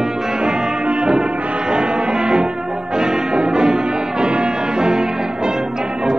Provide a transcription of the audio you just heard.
(no speech)